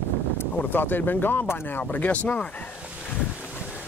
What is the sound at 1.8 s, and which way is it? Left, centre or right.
Speech, left.